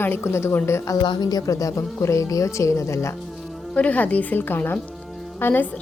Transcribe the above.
കാണിക്കുന്നതുകൊണ്ട് അള്ളാഹുവിന്റെ പ്രതാപം കുറയുകയോ ചെയ്യുന്നതല്ല. ഒരു ഹദീസിൽ കാണാം, അനസ്.